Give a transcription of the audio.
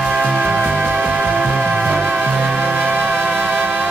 (no speech)